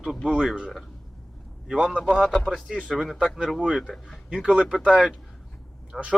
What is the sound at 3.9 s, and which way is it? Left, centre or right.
Speech, centre.